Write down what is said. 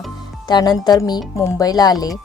त्यानंतर मी मुंबईला आले.